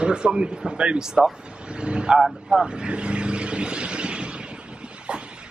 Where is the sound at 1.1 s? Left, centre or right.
Centre.